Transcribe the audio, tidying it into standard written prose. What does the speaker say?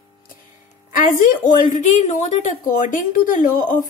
As we already know that according to the law of